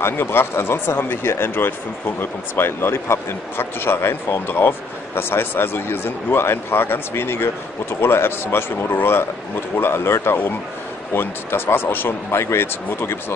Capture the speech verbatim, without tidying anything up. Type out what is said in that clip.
Angebracht. Ansonsten haben wir hier Android fünf Punkt null Punkt zwei Lollipop in praktischer Reinform drauf. Das heißt also, hier sind nur ein paar ganz wenige Motorola-Apps, zum Beispiel Motorola, Motorola Alert da oben. Und das war's auch schon. Migrate Moto gibt es noch.